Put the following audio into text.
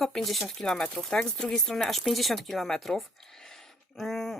50 km, tak? Z drugiej strony aż 50 km.